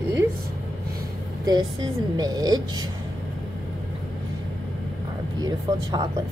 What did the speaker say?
This is Midge, our beautiful chocolate.